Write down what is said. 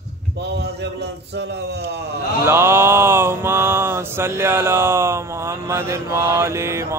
बावाज़ बुलंद सलावत। अल्लाहुम्मा सल्ली अला मुहम्मद व आलि।